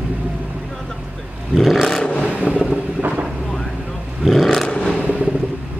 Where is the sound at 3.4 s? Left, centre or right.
Centre.